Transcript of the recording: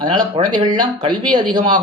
அதனால குழந்தைகள்லாம் கல்வி அதிகமாக.